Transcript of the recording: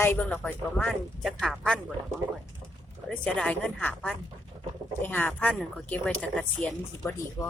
เบิ่งแล้วข่อยประมาณจัก5,000บ่ล่ะของข่อย ข่อยเลยเสียดายเงิน5,000แต่5,000นั่นข่อยเก็บไว้ถ้าเกษียณสิบ่ดีกว่า